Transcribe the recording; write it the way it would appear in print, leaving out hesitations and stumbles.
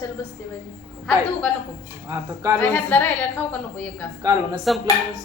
चल बसते बाई. हात धुवू का नको? आता कालवण ह्यातला राहिला खाऊ का नको एकाच? कालवण संपलं म्हणून.